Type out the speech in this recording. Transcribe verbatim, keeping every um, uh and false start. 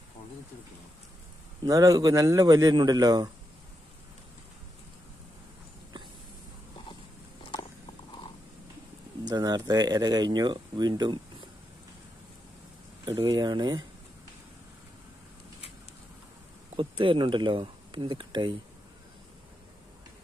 എന്നാലും നല്ല വലിയ ഉണ്ടല്ലോ. ഇതാ നേരത്തെ ഇര കഴിഞ്ഞു, വീണ്ടും ഇടുകയാണ്. കൊത്ത് വരുന്നുണ്ടല്ലോ, പിന്നെ കിട്ടായി.